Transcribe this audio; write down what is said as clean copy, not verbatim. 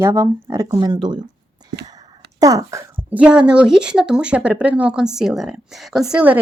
Я вам рекомендую. Так, я нелогічна, тому що я перепригнула консилери. Консилери.